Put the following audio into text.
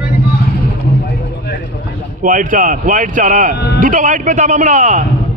White 4, white 4, হ্যাঁ দুটো white পেতাম আমরা।